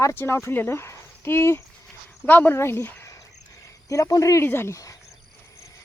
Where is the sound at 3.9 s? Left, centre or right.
Left.